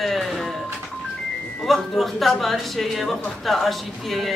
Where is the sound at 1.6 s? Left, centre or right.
Centre.